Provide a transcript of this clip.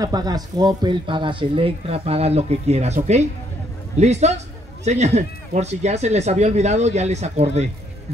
Pagas Coppel, pagas Elektra, pagas lo que quieras, ¿ok? ¿Listos? Señor, por si ya se les había olvidado, ya les acordé.